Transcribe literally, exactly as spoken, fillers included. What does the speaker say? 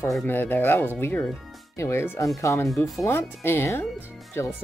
For a minute there, that was weird. Anyways, uncommon Bouffalant and Jellicent.